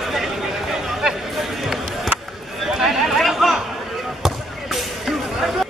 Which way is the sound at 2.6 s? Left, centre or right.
Centre.